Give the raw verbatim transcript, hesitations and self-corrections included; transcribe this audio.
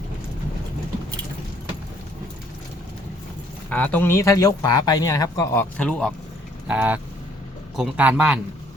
อ่าตรงนี้ถ้าเลี้ยวขวาไปเนี่ยนะครับ ก็ออกทะลุออก อา โครงการบ้าน